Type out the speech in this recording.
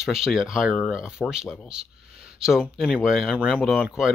Especially at higher force levels. So anyway, I rambled on quite